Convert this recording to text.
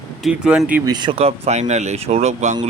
টি-20 বিশ্বকাপ ফাইনালে সৌরভ গাঙ্গুলি।